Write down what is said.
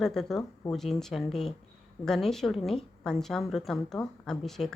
పూజించండి. గణేశుడిని పంచామృతంతో అభిషేకం.